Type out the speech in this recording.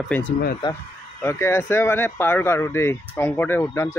Fencing eta. Odokké sé mane park aru dei, Sankardev Udyan sé.